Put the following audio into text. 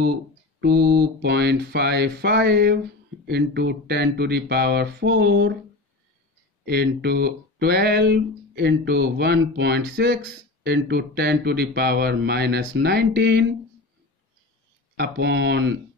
2.55 into 10 to the power 4 into 12 into 1.6 into 10 to the power minus 19 upon.